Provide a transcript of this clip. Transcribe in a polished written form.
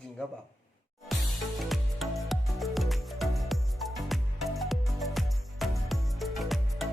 จริงก็เปล่า